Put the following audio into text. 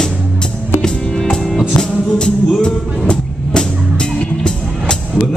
I travel the world. When